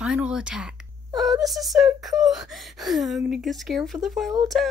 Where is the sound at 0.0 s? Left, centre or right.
Centre.